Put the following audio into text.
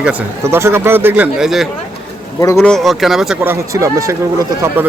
ঠিক আছে, তো দর্শক আপনারা দেখলেন এই যে গরুগুলো কেনাবেচা করা হচ্ছিল, আমরা সেই গরুগুলো তথ্য আপনাদের।